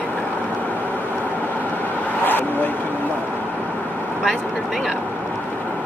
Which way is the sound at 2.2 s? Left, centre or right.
Left.